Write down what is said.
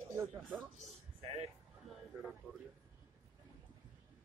¿Sí alcanzaron? Sí. Pero corrió.